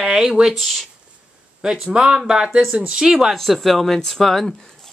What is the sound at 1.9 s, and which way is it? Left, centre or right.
Speech, centre.